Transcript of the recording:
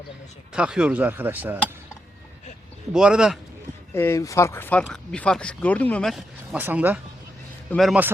takıyoruz arkadaşlar. Bu arada bir fark gördün mü Ömer masanda? Ömer masa.